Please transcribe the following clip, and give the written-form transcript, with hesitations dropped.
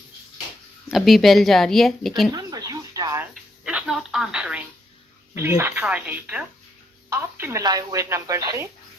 अभी बेल जा रही है लेकिन आपके मिलाए हुए नंबर से।